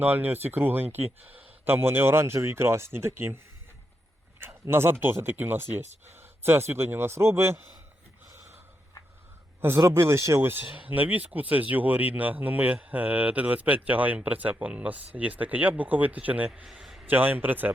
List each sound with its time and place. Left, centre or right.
0.0 s speech: right
4.7 s speech: right
9.6 s speech: right